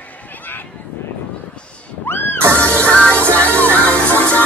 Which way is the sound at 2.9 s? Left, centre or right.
Centre.